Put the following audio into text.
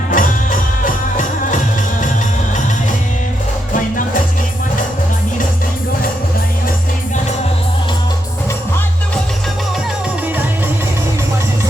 मैना कशी माझ्या काही रुसती डोळ्यात, काही हसती गाला. हात उंच उभी राहिली माझी.